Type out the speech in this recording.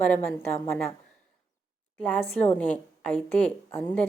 మనమంతా మన క్లాస్లోనే అయితే అందరి.